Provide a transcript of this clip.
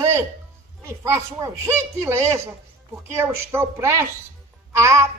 Me faça uma gentileza, porque eu estou prestes a